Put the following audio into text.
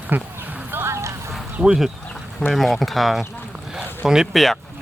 อุ้ย ไม่มองทาง ตรงนี้เปียก